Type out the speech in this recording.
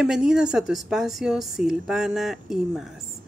Bienvenidas a tu espacio Silvana y Más.